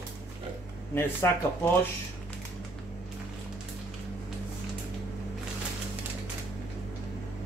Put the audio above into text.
Nel sac à poche.